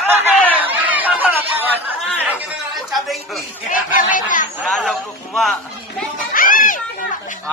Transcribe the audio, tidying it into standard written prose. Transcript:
Alam ko kuma.